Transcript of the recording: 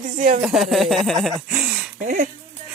দিছি আমি তারে।